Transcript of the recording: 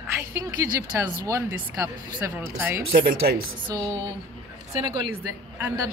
I think Egypt has won this cup several times. 7 times. So Senegal is the underdog.